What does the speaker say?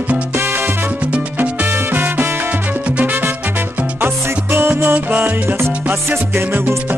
Así como bailas, así es que me gusta.